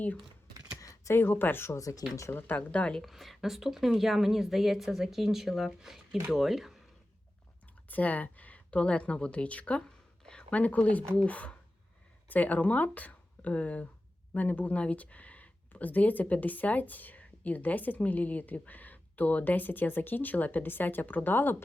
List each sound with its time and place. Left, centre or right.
0.8 s a sound: left
1.1 s speech: left
1.7 s speech: left
2.6 s speech: left
3.0 s speech: centre
7.9 s a woman's voice: left